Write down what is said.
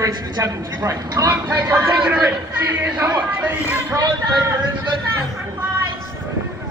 Into the temple to pray. Can't take her. I'm taking her in. She is our. Please, you can't take her into the temple.